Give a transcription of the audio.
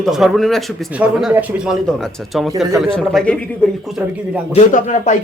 সর্বনিম্ন 100 পিস নিতে হবে না? সর্বনিম্ন 100 পিস মাল নিতে হবে। আচ্ছা, চমৎকার কালেকশন। আমরা পাইকারি বিক্রি করি, খুচরা বিক্রি করি। যেহেতু আপনারা।